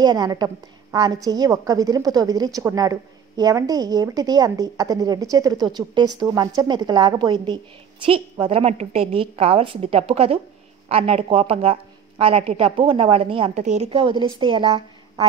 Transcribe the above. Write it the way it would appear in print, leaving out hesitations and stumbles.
అని అనటం. ఆమె చెయ్యి ఒక్క విదిలింపుతో విదిలించుకున్నాడు. ఏమండి ఏమిటిది అంది. అతన్ని రెండు చేతులతో చుట్టేస్తూ మంచం మీదకి లాగబోయింది. ఛీ, వదలమంటుంటే నీకు కావాల్సింది డబ్బు కదూ అన్నాడు కోపంగా. అలాంటి డబ్బు ఉన్నవాళ్ళని అంత తేలిగ్గా వదిలేస్తే ఎలా?